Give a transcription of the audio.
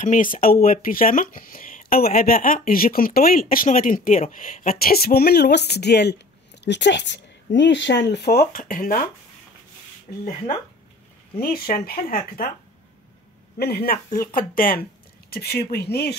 قميص أو بيجامه أو عباءه يجيكم طويل، اشنو غادي نديروا؟ غتحسبوا من الوسط ديال التحت نيشان الفوق هنا لهنا، نيشان بحال هكذا، من هنا للقدام تمشيو به.